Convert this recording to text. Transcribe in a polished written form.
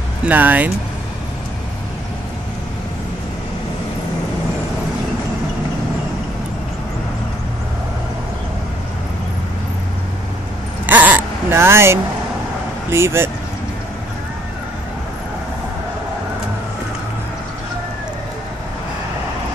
9. 9. Leave it.